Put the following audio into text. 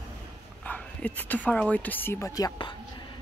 It's too far away to see, but yep.